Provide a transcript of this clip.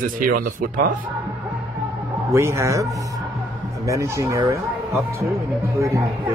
Here on the footpath? We have a managing area up to and including the